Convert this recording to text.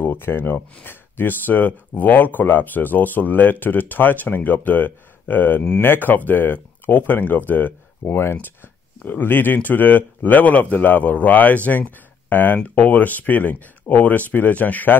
Volcano. This wall collapses also led to the tightening of the neck of the opening of the vent, leading to the level of the lava rising and overspilling, overspillage and